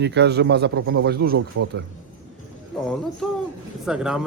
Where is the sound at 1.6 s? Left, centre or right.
Right.